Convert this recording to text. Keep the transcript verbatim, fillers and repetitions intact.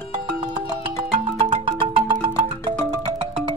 (no speech)